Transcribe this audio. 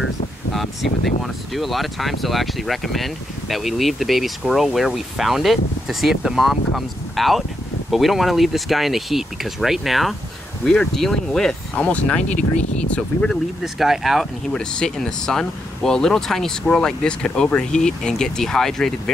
See what they want us to do. A lot of times they'll actually recommend that we leave the baby squirrel where we found it to see if the mom comes out. But we don't want to leave this guy in the heat because right now we are dealing with almost 90-degree heat. So if we were to leave this guy out and he were to sit in the sun, well, a little tiny squirrel like this could overheat and get dehydrated.